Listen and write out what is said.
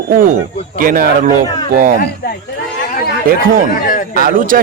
ও কেনার লোক কম। এখন আলু চাষ।